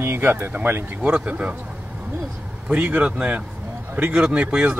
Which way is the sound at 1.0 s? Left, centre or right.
Right.